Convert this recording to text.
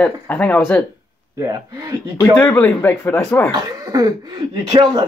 I think that was it. Yeah. We do believe in Bigfoot, I swear. You killed us.